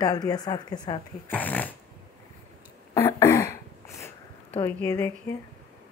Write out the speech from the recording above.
डाल दिया साथ के साथ ही। तो ये देखिए।